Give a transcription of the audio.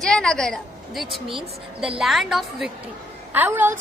Vijayanagara, which means the land of victory. I would also